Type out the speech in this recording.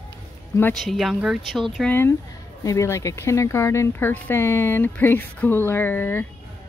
Much younger children, maybe like a kindergarten person, preschooler.